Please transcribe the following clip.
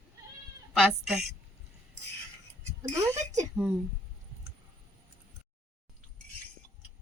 Pasta. তোমার কাছে। হুম।